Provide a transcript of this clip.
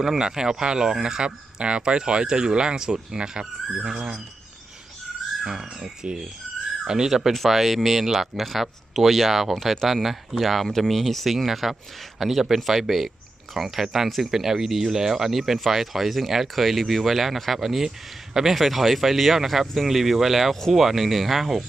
น้ำหนักให้เอาผ้ารองนะครับไฟถอยจะอยู่ล่างสุดนะครับ อยู่ข้างล่าง โอเค อันนี้จะเป็นไฟ main หลักนะครับ ตัวยาวของไททันนะ ยาวมันจะมีheat sink นะครับ อันนี้จะเป็นไฟเบรกของไททันซึ่งเป็น LED อยู่แล้ว อันนี้เป็นไฟถอยซึ่งแอดเคยรีวิวไว้แล้วนะครับ อันนี้ไม่ใช่ไฟถอยไฟเลี้ยวนะครับ ซึ่งรีวิวไว้แล้วขั้ว1156